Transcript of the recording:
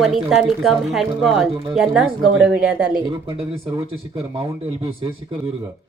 Vanita Nikam handball यांना गौरविण्यात आले. युरोप खंडातील सर्वोच्च शिखर माउंट एल्ब्रुस हे शिखर दुर्ग.